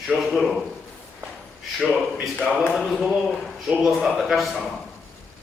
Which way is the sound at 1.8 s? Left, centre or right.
Centre.